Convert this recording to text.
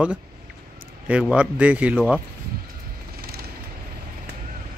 एक बार देख ही लो आप।